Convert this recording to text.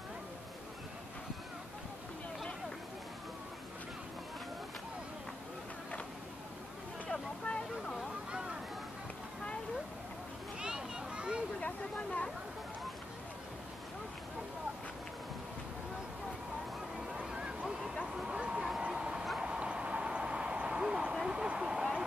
もう帰るの？帰る？遊具で遊ばない？もうちょっと遊ぶ？みんなお弁当してる。